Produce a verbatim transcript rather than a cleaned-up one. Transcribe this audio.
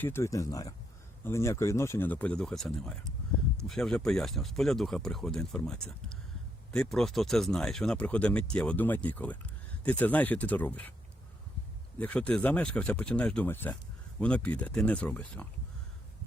Читують, не знаю. Але ніякого відношення до поля духа це не має. Тому що я вже пояснював, з поля духа приходить інформація. Ти просто це знаєш, вона приходить миттєво, думати ніколи. Ти це знаєш і ти це робиш. Якщо ти замешкався, починаєш думати це, воно піде, ти не зробиш цього.